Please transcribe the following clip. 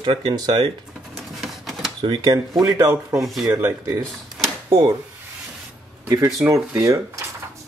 Stuck inside, so we can pull it out from here like this, or if it's not there,